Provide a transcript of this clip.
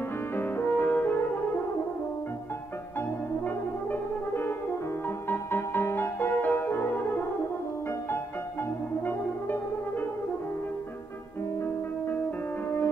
(no speech)